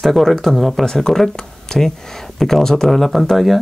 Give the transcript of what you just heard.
Está correcto, nos va a aparecer correcto, ¿sí? Picamos otra vez la pantalla.